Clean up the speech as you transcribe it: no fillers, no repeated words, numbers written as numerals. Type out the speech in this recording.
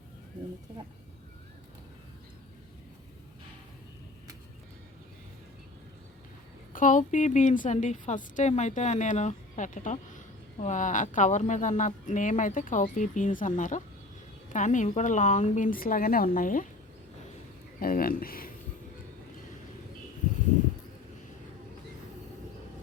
ఇక్కడ cowpea beans అండి. First time అయితే నేను పెట్టడం. కవర్ మీద ఉన్న నేమ్ అయితే కౌపీ బీన్స్ అన్నారు, కానీ ఇవి కూడా లాంగ్ బీన్స్ లాగానే ఉన్నాయి. అదిగోండి.